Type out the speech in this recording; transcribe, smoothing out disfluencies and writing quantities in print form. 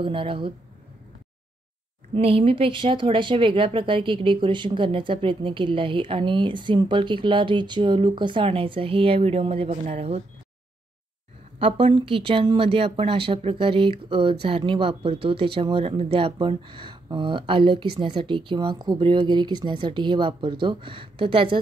बघणार आहोत. नेहमीपेक्षा थोड्याशा वेगळ्या प्रकारे केक डेकोरेशन करण्याचा प्रयत्न केलेला आहे आणि सिंपल केकला रिच लुक कसा आणायचा हे या व्हिडिओमध्ये बघणार आहोत. आपण किचनमध्ये अशा प्रकारे एक झारणी वापरतो, त्याच्यामध्ये आपण आलं किसण्यासाठी किंवा खोबरे वगैरे किसण्यासाठी हे वापरतो. तर त्याचा